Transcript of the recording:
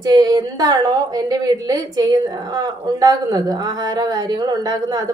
എന്താണോ എന്റെ വീട്ടിൽ ഉണ്ടാക്കുന്നത്, ആഹാര കാര്യങ്ങൾ ഉണ്ടാക്കുന്നത്, അത്.